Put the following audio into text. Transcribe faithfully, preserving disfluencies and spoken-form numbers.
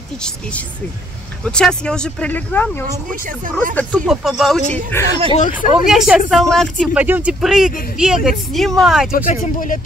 Часы. Вот сейчас я уже прилегла, мне уже хочется просто тупо побалдеть. У меня сейчас самый актив. Пойдемте прыгать, бегать, снимать. Пока тем более.